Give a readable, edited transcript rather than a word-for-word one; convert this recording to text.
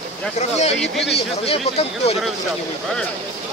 Равняем не по ним, равняем по конторе, которую они выиграли.